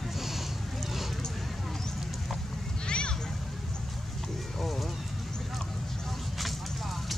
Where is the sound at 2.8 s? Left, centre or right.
Left.